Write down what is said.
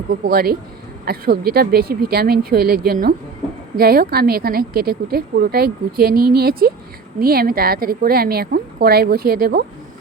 উপকারী, আর সবজিটা বেশি ভিটামিন শরীরের জন্য। যাই হোক, আমি এখানে কেটে কুটে পুরোটাই গুছিয়ে নিয়ে নিয়েছি। নিয়ে আমি তাড়াতাড়ি করে আমি এখন কড়াই বসিয়ে দেব।